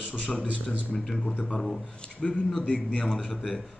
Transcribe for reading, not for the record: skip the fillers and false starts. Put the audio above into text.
Social distance maintain করতে পারবো, বিভিন্ন দিক নিয়ে আমাদের সাথে।